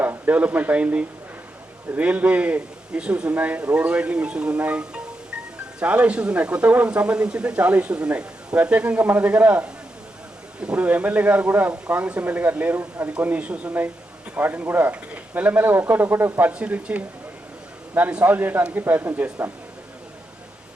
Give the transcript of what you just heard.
Development అయింది. Railway issues ఉన్నాయి, road widening issues ఉన్నాయి, చాలా ఇష్యూస్ ఉన్నాయి. కొత్తగూడెం సంబంధించి చాలా ఇష్యూస్ ఉన్నాయి. ప్రత్యేకంగా మన దగ్గర ఇప్పుడు ఎమ్మెల్యే గారు కూడా, కాంగ్రెస్ ఎమ్మెల్యే గారు లేరు, అది కొన్ని ఇష్యూస్ ఉన్నాయి. వాటిని కూడా మెల్లమెల్లగా ఒక్కటొక్కటి పరిశీలించి దాన్ని సాల్వ్ చేయడానికి ప్రయత్నం చేస్తాం.